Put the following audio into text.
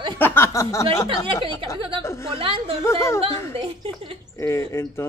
Y ahorita mira que mi cabeza está volando, no sé en dónde. Entonces.